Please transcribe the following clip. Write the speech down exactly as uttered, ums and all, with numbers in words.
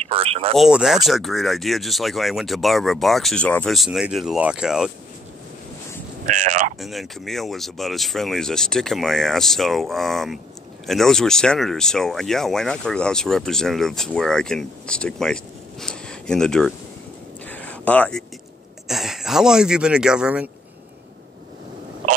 Person. That's Oh, that's a great idea. Just like when I went to Barbara Boxer's office and they did a lockout. Yeah. And then Camille was about as friendly as a stick in my ass. So, um, and those were senators. So, yeah, why not go to the House of Representatives where I can stick my in the dirt? Uh, how long have you been in government?